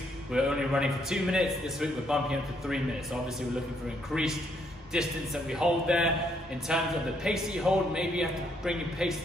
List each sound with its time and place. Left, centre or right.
0.3 s a man's voice: centre
4.1 s a man's voice: centre